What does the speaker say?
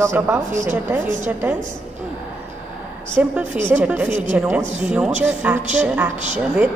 Talk about future tense. Simple future tense denotes future action with